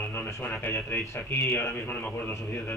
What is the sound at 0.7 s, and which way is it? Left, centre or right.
Music, left.